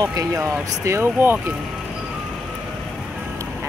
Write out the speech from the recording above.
Walking, y'all. Still walking.